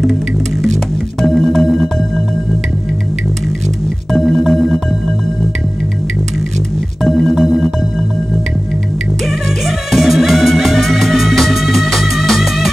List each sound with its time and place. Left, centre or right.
0.0 s music: centre
4.1 s music: centre
7.0 s music: centre
7.3 s music: centre
9.7 s music: centre